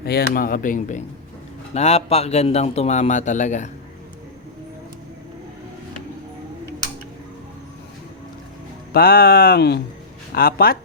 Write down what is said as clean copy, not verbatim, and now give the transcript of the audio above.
Ayan mga kabengbeng. Napakagandang tumama talaga. Pang apat.